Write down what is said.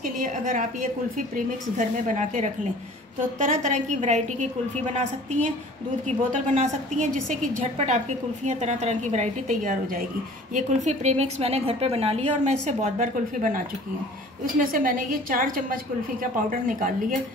के लिए अगर आप ये कुल्फ़ी प्रीमिक्स घर में बना के रख लें तो तरह तरह की वैरायटी की कुल्फ़ी बना सकती हैं, दूध की बोतल बना सकती हैं, जिससे कि झटपट आपकी कुल्फ़ियाँ तरह तरह की वैरायटी तैयार हो जाएगी। ये कुल्फ़ी प्रीमिक्स मैंने घर पे बना ली है और मैं इससे बहुत बार कुल्फ़ी बना चुकी हूँ। उसमें से मैंने ये 4 चम्मच कुल्फ़ी का पाउडर निकाल लिया।